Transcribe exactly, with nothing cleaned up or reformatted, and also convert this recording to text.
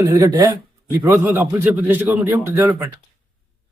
ఎందుకంటే ఈ ప్రభుత్వం అప్పులు చెప్పి నెక్స్ట్ గవర్నమెంట్ ఏమిటి డెవలప్మెంట్.